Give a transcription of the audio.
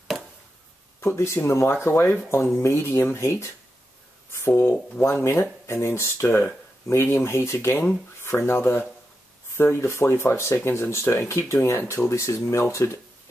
Put this in the microwave on medium heat for 1 minute and then stir. Medium heat again for another 30 to 45 seconds and stir, and keep doing that until this is melted.